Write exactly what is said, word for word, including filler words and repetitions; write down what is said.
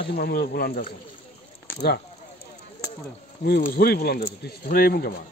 মুই বলান যাচ্ছে, যা মুই ঝুড়ি বলান যাচ্ছে, তুই ধরে এমন কেমন।